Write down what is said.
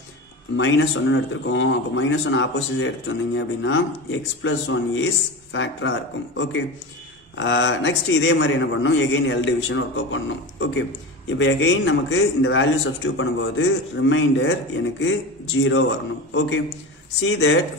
Minus ஒன்னு எடுத்திருக்கோம். அப்போ minus one opposite எடுத்துட்டு வந்தீங்க அப்படின்னா X plus one is ஃபேக்டராக இருக்கும். ஓகே, நெக்ஸ்ட் இதே மாதிரி என்ன பண்ணணும்? Again L division work out பண்ணணும். ஓகே, இப்போ எகெயின் நமக்கு இந்த வேல்யூ சப்ஸ்டியூட் பண்ணும்போது ரிமைண்டர் எனக்கு ஜீரோ வரணும். Okay, see that.